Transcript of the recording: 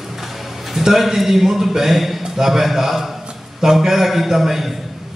Então eu entendi muito bem, da verdade. Então quero aqui também.